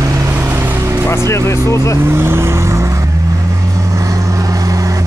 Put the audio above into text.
По следу Исуза.